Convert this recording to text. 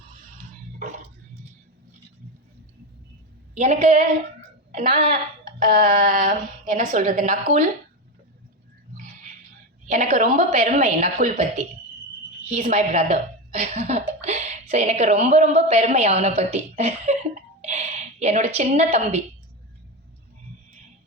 எனக்கு நான் என்ன சொல்கிறது, நக்குல் எனக்கு ரொம்ப பெருமை. நக்குல் பற்றி, he is my brother. So எனக்கு ரொம்ப ரொம்ப பெருமை அவனை பற்றி. என்னோட சின்ன தம்பி.